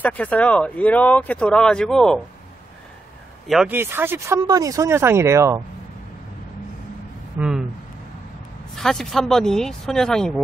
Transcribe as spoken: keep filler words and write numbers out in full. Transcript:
시작해서요. 이렇게 돌아가지고 여기 사십삼 번이 소녀상이래요. 음, 사십삼 번이 소녀상이고.